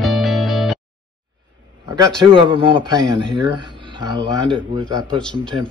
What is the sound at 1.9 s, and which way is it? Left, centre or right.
A man's voice, centre.